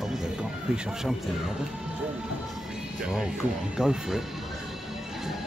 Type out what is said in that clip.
Oh, they've got a piece of something or other. Oh, go on, go for it.